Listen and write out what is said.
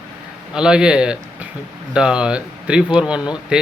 అలాగే 341.